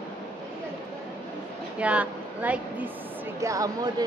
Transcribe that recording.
Yeah, like this, we got a modern.